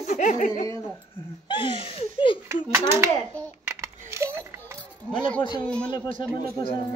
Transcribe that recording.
మల్లె పోస మల్లె పోస మల్లె పోస.